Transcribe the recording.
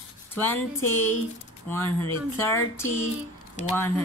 20, 130, 100.